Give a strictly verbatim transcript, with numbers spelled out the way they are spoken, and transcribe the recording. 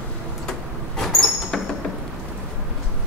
(no speech)